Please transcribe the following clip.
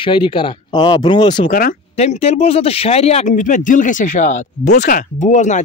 شٲعری کران؟ آ، برونٛہہ ٲسٕس بہٕ کران۔ تیٚلہِ بوزناو تہٕ شاعری اکھ، یُتھ مےٚ دِل گژھِ ہے شاد۔ بوزکھا؟ بوزناو۔